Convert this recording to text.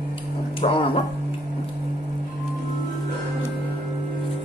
Ngon quá.